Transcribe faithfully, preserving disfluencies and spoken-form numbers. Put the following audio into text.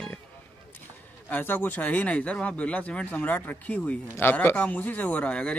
ऐसा कुछ है ही नहीं सर, वहाँ बिरला सीमेंट सम्राट रखी हुई है, सारा काम उसी से हो रहा है। अगर।